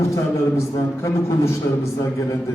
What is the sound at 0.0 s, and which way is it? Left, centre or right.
A man's voice, left.